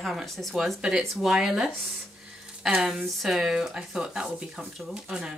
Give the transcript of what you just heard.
How much this was, but it's wireless, so I thought that will be comfortable. Oh no,